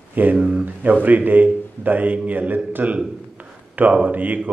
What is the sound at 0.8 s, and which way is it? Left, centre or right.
A man's voice, right.